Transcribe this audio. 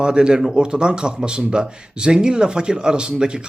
İfadelerini ortadan kalkmasında, zenginle fakir arasındaki